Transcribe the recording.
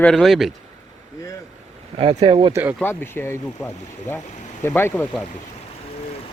Либідь? Є. А це от кладбище, я йду в кладбище, да? Це байкове кладбище?